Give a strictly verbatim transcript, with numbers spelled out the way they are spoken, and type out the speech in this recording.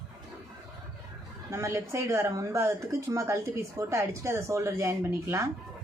நம்ம left side வர முன்பாகத்துக்கு சும்மா கழுத்து பீஸ் போட்டு அடிச்சுட்டு அதை ஷோல்டர் ஜாயின் பண்ணிக்கலாம்.